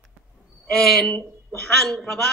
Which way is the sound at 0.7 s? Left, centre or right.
Centre.